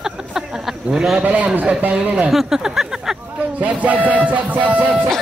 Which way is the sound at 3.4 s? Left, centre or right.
Right.